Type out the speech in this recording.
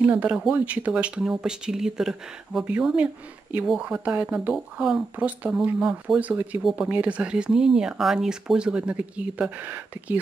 Сильно дорогой, учитывая, что у него почти литр в объеме, его хватает надолго, просто нужно пользовать его по мере загрязнения, а не использовать на какие-то такие.